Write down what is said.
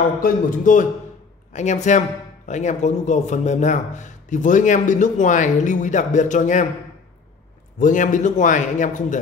Kênh của chúng tôi, anh em xem, anh em có nhu cầu phần mềm nào thì với anh em bên nước ngoài lưu ý đặc biệt cho anh em. Với anh em bên nước ngoài, anh em không thể.